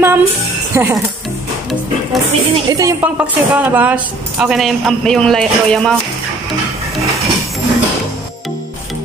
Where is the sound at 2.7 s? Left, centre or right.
Centre.